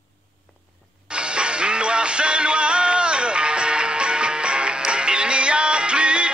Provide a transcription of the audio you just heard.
Noir, c'est noir, il n'y a plus.